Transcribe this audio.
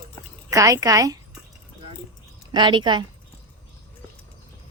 काय काय गाडी काय?